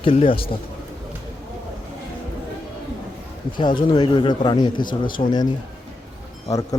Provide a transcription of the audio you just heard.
किल्ले असतात. इथे अजून वेगवेगळे प्राणी आहेत. हे सगळे सोन्याने अर्कल.